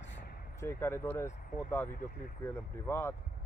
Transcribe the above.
Cei care doresc pot da videoclip cu el în privat.